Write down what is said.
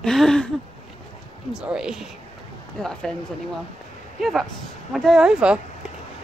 I'm sorry if that offends anyone. Yeah, that's my day over.